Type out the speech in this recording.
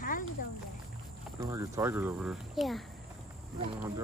Tigers over there. Look like tigers over there. Yeah.